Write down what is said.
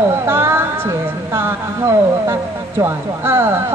踏前踏后踏，转二。